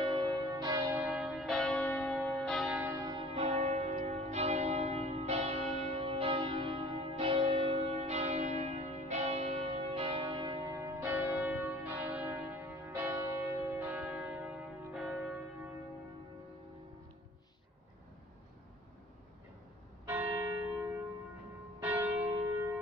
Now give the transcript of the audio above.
(no speech)